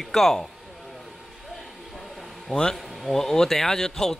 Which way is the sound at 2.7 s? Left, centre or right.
Centre.